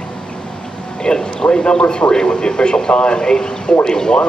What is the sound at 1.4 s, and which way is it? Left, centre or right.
A man's voice, left.